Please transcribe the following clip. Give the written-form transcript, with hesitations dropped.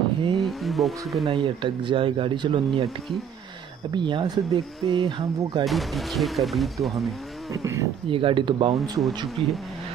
हैं इन बॉक्स पे ना ये अटक जाए गाड़ी। चलो नहीं अटकी। अभी यहाँ से देखते हैं हम वो गाड़ी दिखे कभी तो हमें। ये गाड़ी तो बाउंस हो चुकी है।